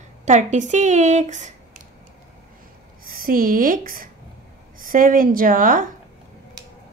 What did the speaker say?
36. 6 7 ja.